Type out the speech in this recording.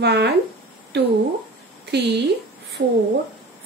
1 2 3 4।